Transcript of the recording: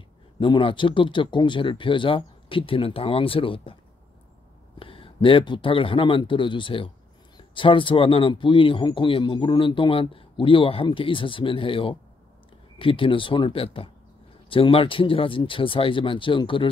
너무나 적극적 공세를 펴자 키티는 당황스러웠다. 내 부탁을 하나만 들어주세요. 찰스와 나는 부인이 홍콩에 머무르는 동안 우리와 함께 있었으면 해요. 키티는 손을 뺐다. 정말 친절하신 처사이지만 전 그럴